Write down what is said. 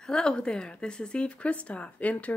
Hello there, this is Eve Christoff,